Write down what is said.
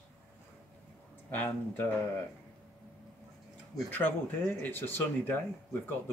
And we've travelled here. It's a sunny day. We've got the